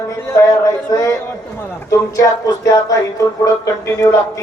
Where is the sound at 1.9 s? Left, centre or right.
Left.